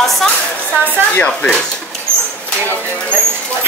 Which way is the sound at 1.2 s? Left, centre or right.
Centre.